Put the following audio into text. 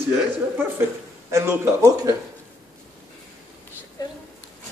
Yes, perfect. And look up, okay.